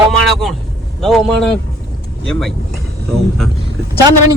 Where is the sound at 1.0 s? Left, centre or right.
Centre.